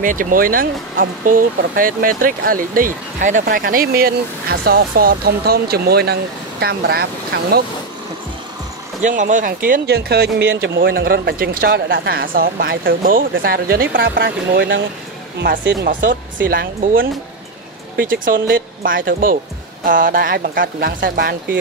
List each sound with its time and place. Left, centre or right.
0.0 s speech: right
9.0 s speech: right